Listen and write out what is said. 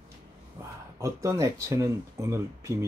와, 어떤 액체는 오늘 비밀.